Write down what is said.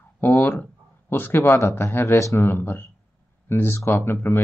और उसके बाद आता है रैशनल नंबर, जिसको आपने प्रमेय।